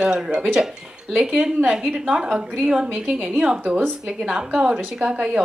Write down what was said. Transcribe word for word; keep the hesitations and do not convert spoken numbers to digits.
Vijay, लेकिन he did not agree on making any of those. लेकिन आपका और ऋषिका का ये।